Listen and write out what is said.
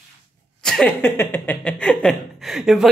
Yung.